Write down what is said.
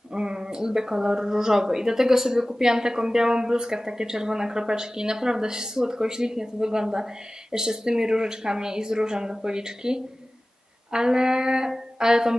Lubię kolor różowy i do tego sobie kupiłam taką białą bluzkę w takie czerwone kropeczki. Naprawdę słodko i ślicznie to wygląda. Jeszcze z tymi różyczkami i z różem na policzki. Ale tą